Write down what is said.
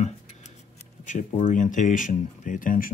Chip orientation, pay attention.